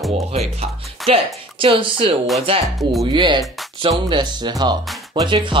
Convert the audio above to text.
我会考。对，就是我在5月中的时候，我去考。